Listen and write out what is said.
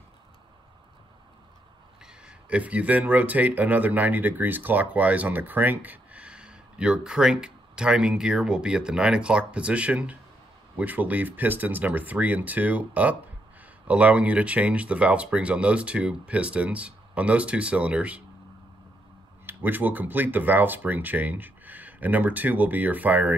If you then rotate another 90 degrees clockwise on the crank, your crank timing gear will be at the 9 o'clock position, which will leave pistons number 3 and 2 up, allowing you to change the valve springs on those two pistons, on those two cylinders, which will complete the valve spring change. And number 2 will be your firing.